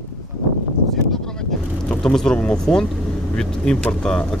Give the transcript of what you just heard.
Тобто ми зробимо фонд від імпорта.